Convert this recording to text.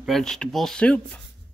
Vegetable soup.